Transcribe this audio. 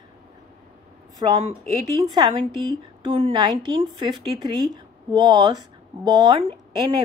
From 1870 to 1953 was born in a